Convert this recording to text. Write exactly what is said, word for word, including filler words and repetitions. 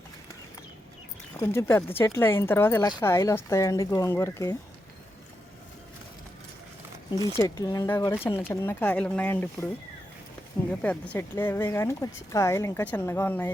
కొంచెం పెద్ద చెట్లు అయిన తర్వాత ఇలా కాయలు వస్తాయండి గోంగూరకి. ఈ చెట్ల నిండా కూడా చిన్న చిన్న కాయలు ఉన్నాయండి ఇప్పుడు. ఇంకా పెద్ద చెట్లు అవే కానీ కొంచెం కాయలు ఇంకా చిన్నగా ఉన్నాయి.